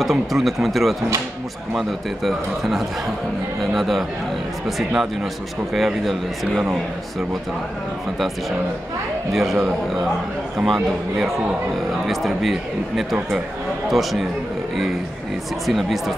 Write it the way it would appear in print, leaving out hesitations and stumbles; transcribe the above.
Потом трудно комментировать мужскую команду, это надо спросить Надю, но сколько я видел, Семенов сработал фантастично, он держал команду вверху, две стрельбы, не только точные и сильно быстро.